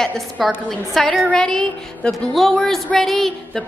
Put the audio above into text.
Get the sparkling cider ready, the blowers ready, the